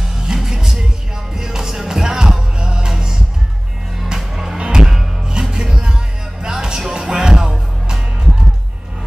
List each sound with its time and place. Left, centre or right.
0.0 s music: centre
4.2 s music: centre
4.6 s music: right